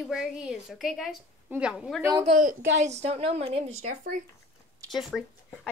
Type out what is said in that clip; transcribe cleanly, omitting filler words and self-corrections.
Where he is, okay, guys? Yeah, If y'all guys don't know, my name is Jeffrey. Jeffrey.